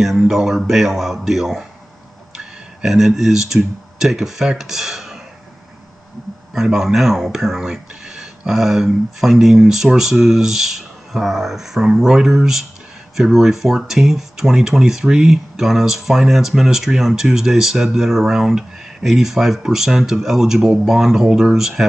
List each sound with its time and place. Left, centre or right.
0.0 s speech: centre
6.5 s speech: centre